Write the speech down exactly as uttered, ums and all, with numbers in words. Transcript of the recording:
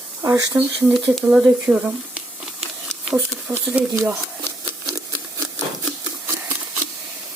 Açtım. Şimdi kettle'a döküyorum. Fosur fosur ediyor.